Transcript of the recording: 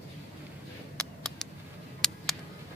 (no speech)